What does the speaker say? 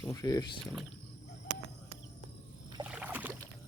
মশাই এসছেন।